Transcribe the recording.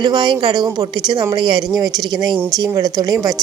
ഉലുവായും കടുകും പൊട്ടിച്ച് നമ്മൾ ഈ അരിഞ്ഞു വെച്ചിരിക്കുന്ന ഇഞ്ചിയും വെളുത്തുള്ളിയും.